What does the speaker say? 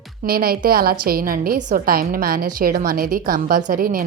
నేనైతే అలా చేయనండి. సో టైంని మేనేజ్ చేయడం అనేది కంపల్సరీ. నేను.